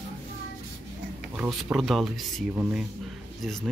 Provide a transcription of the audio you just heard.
Розпродали всі вони зі знижкою.